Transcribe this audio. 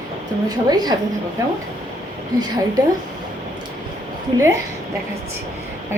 তোমরা সবাই সাথে থাকো, কেমন? এই শাড়িটা খুলে দেখাচ্ছি।